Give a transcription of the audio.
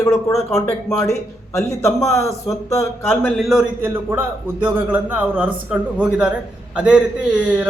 ಕೂಡ ಕಾಂಟ್ಯಾಕ್ಟ್ ಮಾಡಿ ಅಲ್ಲಿ ತಮ್ಮ ಸ್ವಂತ ಕಾಲ ಮೇಲೆ ನಿಲ್ಲೋ ರೀತಿಯಲ್ಲೂ ಕೂಡ ಉದ್ಯೋಗಗಳನ್ನು ಅವರು ಅರಸ್ಕೊಂಡು ಹೋಗಿದ್ದಾರೆ. ಅದೇ ರೀತಿ.